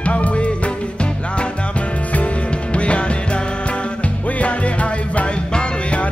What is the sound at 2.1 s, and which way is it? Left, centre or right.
Music, left.